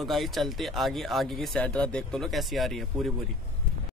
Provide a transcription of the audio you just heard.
तो गाइस चलते आगे, आगे की साइड जरा देख तो लो कैसी आ रही है पूरी पूरी।